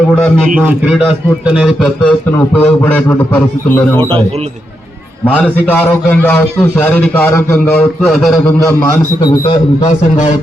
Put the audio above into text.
కూడా మీకు క్రీడా స్ఫూర్తి అనేది పెద్ద ఎత్తున ఉపయోగపడేటువంటి పరిస్థితుల్లోనే ఉంటాయి. మానసిక ఆరోగ్యం కావచ్చు, శారీరక ఆరోగ్యం కావచ్చు, అదే రకంగా మానసిక వికాసం కావచ్చు.